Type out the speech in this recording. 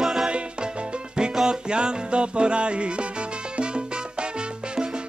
Por ahí, picoteando por ahí.